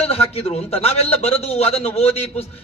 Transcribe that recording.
ಹಾಕಿದ್ರು ಅಂತ ನಾವೆಲ್ಲ ಬರೆದು ಅದನ್ನು ಓದಿ.